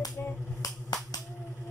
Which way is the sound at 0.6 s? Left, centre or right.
Left.